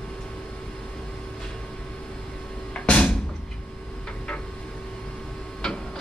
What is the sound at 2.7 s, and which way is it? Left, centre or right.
Music, left.